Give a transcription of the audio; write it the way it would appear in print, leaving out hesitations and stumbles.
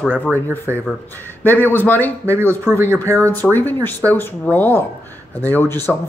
Were ever in your favor. Maybe it was money, maybe it was proving your parents or even your spouse wrong, and they owed you something.